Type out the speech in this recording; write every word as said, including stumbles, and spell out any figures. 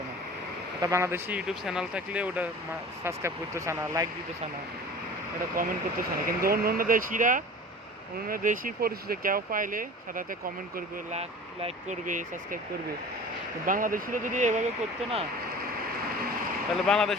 না। একটা Bangladeshi YouTube channel থাকলে ওটা সাবস্ক্রাইব করতেছে না, লাইক দিতেছে না, এটা কমেন্ট করতেছে না। কিন্তু অন্য অন্য দেশিরা, অন্য দেশি পরিচিত কেউ পাইলে সাথে কমেন্ট করবে, লাইক লাইক করবে, সাবস্ক্রাইব করবে। বাংলাদেশিরা যদি এভাবে করতো না, তাহলে বাংলাদেশ।